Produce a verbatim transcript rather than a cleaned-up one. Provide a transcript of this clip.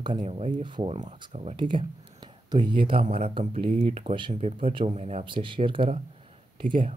का नहीं होगा, ये फोर मार्क्स का होगा, ठीक है। तो ये था हमारा complete question paper जो मैंने आपसे शेयर करा, ठीक है।